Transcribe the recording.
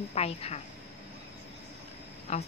ไปค่ะ เอา